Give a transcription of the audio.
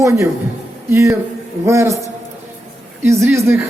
І верст із різних.